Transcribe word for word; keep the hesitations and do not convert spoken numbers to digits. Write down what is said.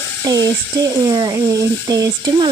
Taste ടേസ്റ്റും.